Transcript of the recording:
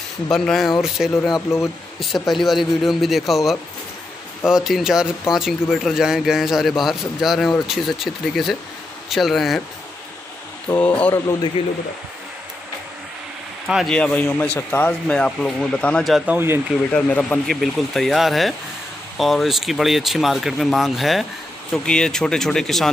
बन रहे हैं और सेल हो रहे हैं। आप लोगों इससे पहली वाली वीडियो में भी देखा होगा, 3 4 5 इंक्यूबेटर जाए गए हैं, सारे बाहर सब जा रहे हैं और अच्छे से अच्छे तरीके से चल रहे हैं। तो और आप लोग देखिए, लो बता। हाँ जी हाँ भाई, मैं सरताज, मैं आप लोगों को बताना चाहता हूँ ये इंक्यूबेटर मेरा बन के बिल्कुल तैयार है और इसकी बड़ी अच्छी मार्केट में मांग है, क्योंकि ये छोटे छोटे किसान।